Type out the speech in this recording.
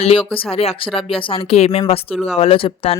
మళ్ళీ ఒకసారి అక్షరాభ్యాసానికి ఏమేం వస్తువులు కావాలో చెప్తాను.